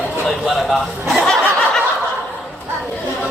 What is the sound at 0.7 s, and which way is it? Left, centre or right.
Chuckle, centre.